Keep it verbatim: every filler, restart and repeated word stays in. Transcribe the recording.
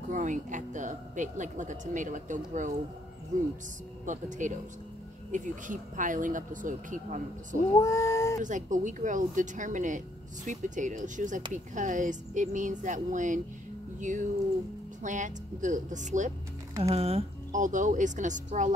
Growing at the like like a tomato, like they'll grow roots, but potatoes. If you keep piling up the soil, keep piling up the soil. What? She was like, but we grow determinate sweet potatoes. She was like, because it means that when you plant the, the slip, Uh-huh. although it's gonna sprawl.